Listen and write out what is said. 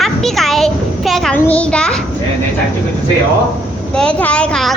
앞이 갈배 갑니다. 네, 잘 찍어주세요. 네, 잘 가.